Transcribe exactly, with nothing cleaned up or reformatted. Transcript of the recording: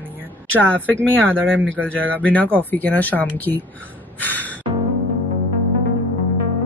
है। ट्रैफिक में ही आधा टाइम निकल जाएगा बिना कॉफ़ी के ना शाम की।